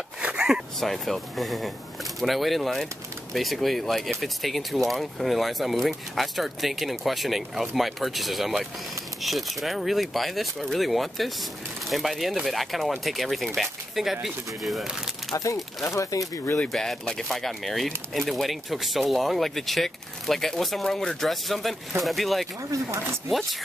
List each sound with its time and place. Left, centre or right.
0.2 s zipper: centre
0.7 s speech: centre
15.3 s speech: left
15.8 s speech: left
16.6 s speech: centre
22.8 s speech: right